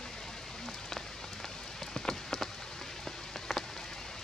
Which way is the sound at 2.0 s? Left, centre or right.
Centre.